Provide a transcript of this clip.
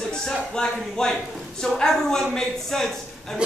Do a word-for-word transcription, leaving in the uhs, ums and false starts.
Except black and white. So everyone made sense and.